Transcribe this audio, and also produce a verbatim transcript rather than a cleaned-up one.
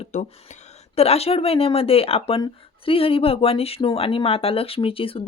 तर आषाढ महिन्यामध्ये आपण श्रीहरी भगवान विष्णू आणि माता लक्ष्मीची सुद्धा.